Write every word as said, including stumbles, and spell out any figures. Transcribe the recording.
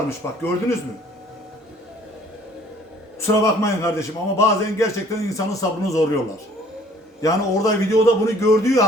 Bak gördünüz mü? Kusura bakmayın kardeşim ama bazen gerçekten insanın sabrını zorluyorlar. Yani orada videoda bunu gördüğü.